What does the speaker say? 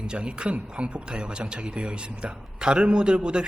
굉장히 큰 광폭 타이어가 장착이 되어 있습니다. 다른 모델보다